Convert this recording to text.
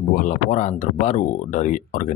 Sebuah laporan terbaru dari